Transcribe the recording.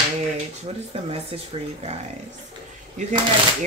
Edge. What is the message for you guys? You can have